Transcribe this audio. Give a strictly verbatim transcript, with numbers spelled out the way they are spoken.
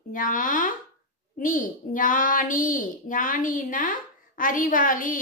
ஞா நீ ஞானி. ஞானின்னா அறிவாளி.